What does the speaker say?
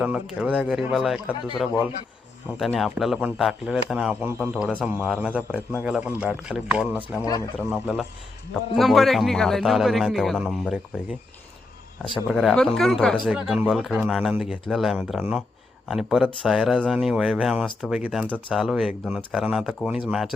मित्रांनो, खेळू द्या गरीबाला एखाद दुसरा बॉल. मग त्याने आपल्याला पण टाकलेले आहे, त्याने आपण पण थोडासा मारण्याचा प्रयत्न केला, पण बॅट खाली बॉल नसल्यामुळे मित्रांनो, आपल्याला टप्पा बॉल नंबर एक निघालाय, का मारता आलेला नाही नंबर एक निघालाय. तेवढा नंबर एक पैकी. अशा प्रकारे आपण पण बंद करू का? थोडंसं एक दोन बॉल खेळून आनंद घेतलेला आहे मित्रांनो. आणि परत सायराज आणि वैभ्या मस्तपैकी त्यांचं चालू आहे एक दोनच, कारण आता कोणीच मॅच.